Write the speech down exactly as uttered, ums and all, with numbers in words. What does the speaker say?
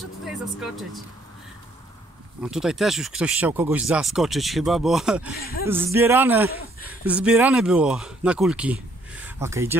Tutaj zaskoczyć. No tutaj też już ktoś chciał kogoś zaskoczyć chyba, bo zbierane, zbierane było na kulki. Okej, idziemy.